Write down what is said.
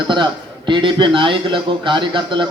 ఇతర టీడీపీ నాయకులకు, కార్యకర్తలకు.